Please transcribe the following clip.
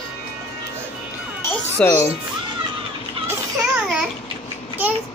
So.